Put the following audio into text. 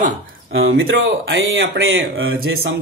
મિત્રો, અહીં આપણે જે સમ